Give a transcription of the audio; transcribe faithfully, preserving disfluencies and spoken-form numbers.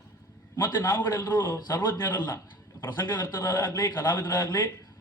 ಮತ್ತು ನಾವುಗಳೆಲ್ಲರೂ ಸರ್ವಜ್ಞರಲ್ಲ, ಪ್ರಸಂಗಕರ್ತರಾಗಲಿ ಕಲಾವಿದರಾಗಲಿ.